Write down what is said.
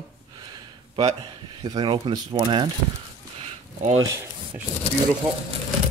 But if I can open this with one hand, oh, this is beautiful.